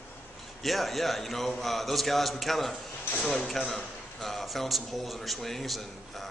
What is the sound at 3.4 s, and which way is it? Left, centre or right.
A man's voice, centre.